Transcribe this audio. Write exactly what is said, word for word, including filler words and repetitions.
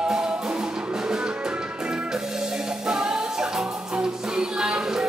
是否从我重新来？